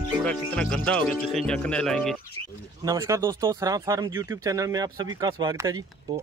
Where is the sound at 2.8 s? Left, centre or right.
Centre.